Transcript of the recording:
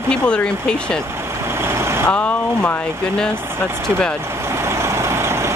People that are impatient. Oh my goodness, that's too bad.